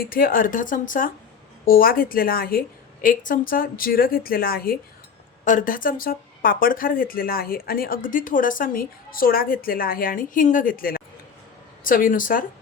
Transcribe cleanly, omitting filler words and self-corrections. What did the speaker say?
इथे अर्धा चमचा ओवा घेतलेला आहे, 1 चमचा जिरं घेतलेला आहे, अर्धा चमचा पापडखार घेतलेला आहे आणि अगदी थोडासा मी सोडा घेतलेला आहे आणि हिंग घेतलेला, चवीनुसार.